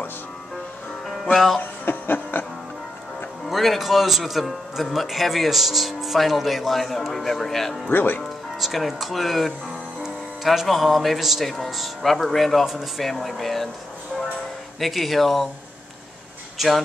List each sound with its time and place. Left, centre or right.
1.3 s speech: centre
1.6 s chuckle: left
3.4 s a man's voice: centre
7.9 s speech: left
8.5 s speech: centre
14.8 s speech: centre
16.5 s speech: centre